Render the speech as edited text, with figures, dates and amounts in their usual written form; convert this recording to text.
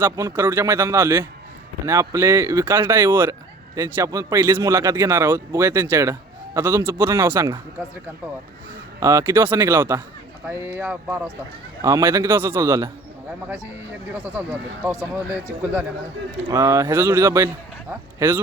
आपण करोडच्या मैदानात आलो आहे आणि आपले विकास ड्रायव्हर त्यांची आपण पहिलीच मुलाखत घेणार आहोत. बघूया त्यांच्याकडं. आता तुमचं पूर्ण नाव सांगा. विकास श्रीकांत पवार. किती वाजता निघाला होता? सकाळी 12 वाजता. मैदान किती वाजता चालू झालं? मगाशी 1-1.5 वाजता चालू झालं, पावसामुळे लय चिखल झाल्यामुळे. ह्याचा जोडीचा बैल? हा? ह्याचा.